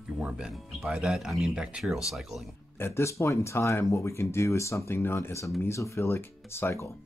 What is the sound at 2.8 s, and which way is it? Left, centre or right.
Speech, left.